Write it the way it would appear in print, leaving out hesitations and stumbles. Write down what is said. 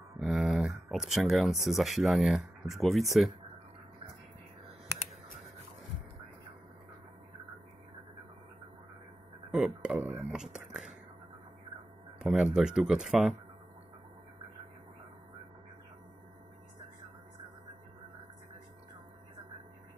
Odsprzęgający zasilanie w głowicy. Opala, może tak. Pomiar dość długo trwa.